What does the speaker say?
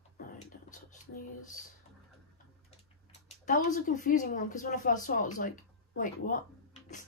Alright, don't touch these. That was a confusing one because when I first saw it, I was like, wait, what?